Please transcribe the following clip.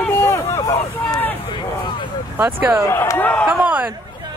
Let's go. Come on.